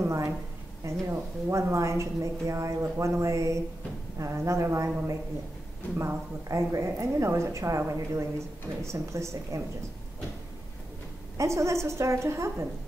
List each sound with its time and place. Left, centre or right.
0.0 s a sound: right
0.8 s a woman's voice: right
11.3 s a woman's voice: right